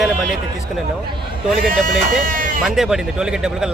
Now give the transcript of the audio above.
బండి అయితే తీసుకుని వెళ్ళాము. టోల్గేట్ డబ్బులు అయితే మందే పడింది. టోల్గేట్ డబ్బులు.